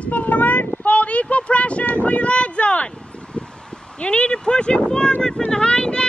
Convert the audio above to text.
Forward, hold equal pressure and put your legs on. You need to push it forward from the hind